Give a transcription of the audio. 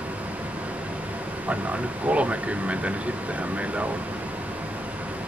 Pannaan nyt 30, niin sittenhän meillä on.